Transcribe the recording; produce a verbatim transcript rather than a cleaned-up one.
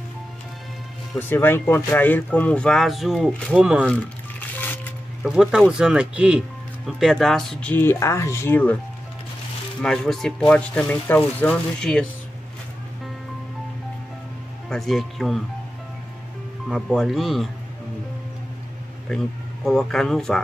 Você vai encontrar ele como vaso romano. Eu vou tá usando aqui um pedaço de argila, mas você pode também tá usando gesso. Fazer aqui um, uma bolinha para colocar no vaso.